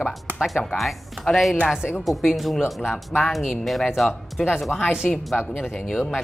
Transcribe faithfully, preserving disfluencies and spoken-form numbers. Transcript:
Các bạn tách ra một cái. Ở đây là sẽ có cục pin dung lượng là ba nghìn mi li am pe giờ. Chúng ta sẽ có hai sim và cũng như là thẻ nhớ.